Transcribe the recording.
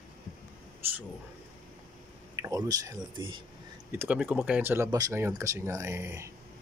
So, always healthy. Dito kami kumakain sa labas ngayon kasi nga eh.